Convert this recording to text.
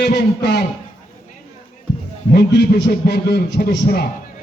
এবং তার মন্ত্রী পরিষদ বর্গের সদস্যরা।